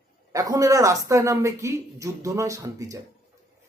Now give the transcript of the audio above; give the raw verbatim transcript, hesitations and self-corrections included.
এখন এরা রাস্তায় নামবে কি, যুদ্ধ নয় শান্তি চাই।